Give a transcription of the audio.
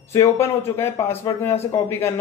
सो ये ओपन हो चुका है। पासवर्ड को यहाँ से कॉपी करना।